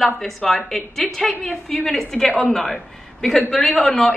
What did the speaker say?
Love this one. It did take me a few minutes to get on though, because believe it or not,